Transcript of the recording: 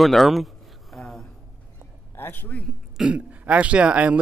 Join the army? Actually, I.